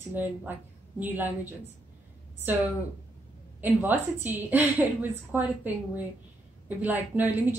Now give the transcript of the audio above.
To learn like new languages. So in varsity, it was quite a thing where it'd be like, no, let me